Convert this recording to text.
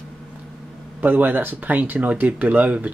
By the way, that's a painting I did below of a